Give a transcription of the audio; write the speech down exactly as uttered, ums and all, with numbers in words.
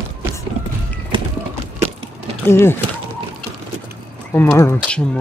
I pomalo ćemo.